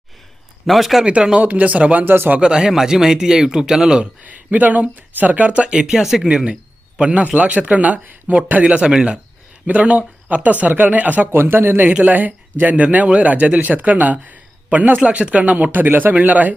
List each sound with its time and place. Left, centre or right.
0.7 s speech: centre
1.0 s speech: centre
1.4 s speech: right
2.0 s speech: right
2.4 s speech: centre
4.5 s speech: right
6.0 s speech: centre
6.2 s speech: right
11.3 s speech: right
11.9 s speech: right